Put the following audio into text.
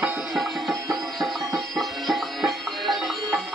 (no speech)